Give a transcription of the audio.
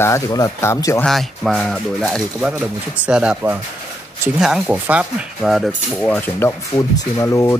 Giá chỉ có là 8,2 triệu mà đổi lại thì các bác có được một chiếc xe đạp chính hãng của Pháp và được bộ chuyển động full Shimano.